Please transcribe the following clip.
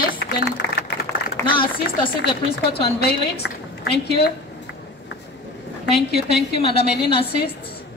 Then now assist the principal to unveil it. Thank you. Thank you, thank you, Madam Elena, assist.